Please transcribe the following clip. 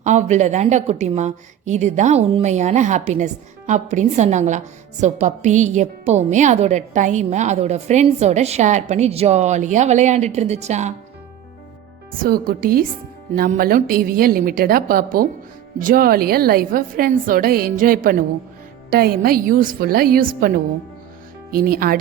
அவ்வளோதான்டா குட்டிமா, இதுதான் உண்மையான ஹாப்பினஸ் அப்படின்னு சொன்னாங்களாம். ஸோ பப்பி எப்போவுமே அதோட டைமை அதோட ஃப்ரெண்ட்ஸோட ஷேர் பண்ணி ஜாலியாக விளையாண்டுட்டு இருந்துச்சாம். ஸோ குட்டீஸ், நம்மளும் டிவியை லிமிட்டடாக பார்ப்போம். ஜாலியாக லைஃப்பை ஃப்ரெண்ட்ஸோட என்ஜாய் பண்ணுவோம். டைமை யூஸ்ஃபுல்லாக யூஸ் பண்ணுவோம். இனி.